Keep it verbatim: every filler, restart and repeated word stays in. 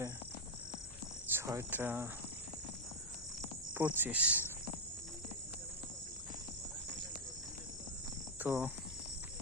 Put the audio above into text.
ছয়টা পঁচিশ। তো।